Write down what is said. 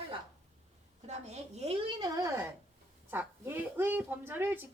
탈락. 그 다음에 예의는, 자, 예의 범절을